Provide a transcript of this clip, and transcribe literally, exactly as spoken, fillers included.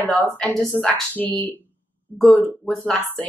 Love, and this is actually good with lasting.